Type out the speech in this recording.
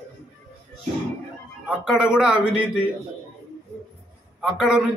అక్కడ కూడా అవినీతి. అక్కడ నుంచి.